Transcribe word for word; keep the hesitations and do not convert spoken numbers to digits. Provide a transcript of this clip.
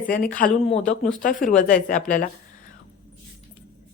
आणि खालून मोदक नुसता फिरवत जायचं आहे आपल्याला.